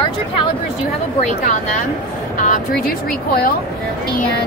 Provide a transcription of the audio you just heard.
Larger calibers do have a brake on them to reduce recoil, and